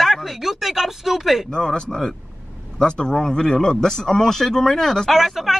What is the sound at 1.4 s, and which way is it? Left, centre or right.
Speech, centre.